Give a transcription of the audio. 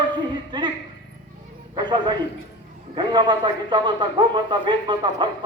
ही तिडीक कशासाठी? गंगामाता, गीतामाता, गोमाता, वेदमाता, भारत.